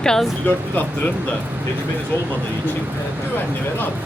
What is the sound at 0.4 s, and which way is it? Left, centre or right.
Speech, left.